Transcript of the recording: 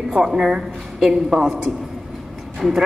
Partner in Baltic.